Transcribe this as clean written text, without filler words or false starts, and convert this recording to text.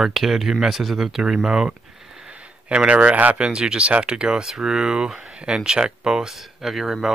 A kid who messes with the remote, and whenever it happens, you just have to go through and check both of your remotes.